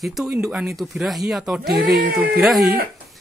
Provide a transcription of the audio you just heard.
Begitu indukan itu birahi atau dere itu birahi,